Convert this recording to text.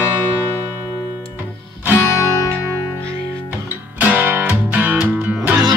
With